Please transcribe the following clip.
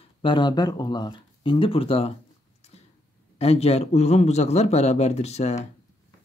Bərabər olar. İndi burada əgər uyğun bucaqlar bərabərdirsə,